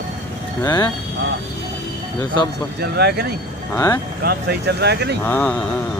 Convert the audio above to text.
हैं? हाँ। जो सब चल रहा है कि नहीं? हाँ? काम सही चल रहा है कि नहीं? हाँ।